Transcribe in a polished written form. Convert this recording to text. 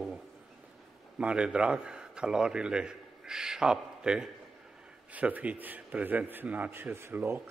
Mare drag ca la orele 7 să fiți prezenți în acest loc.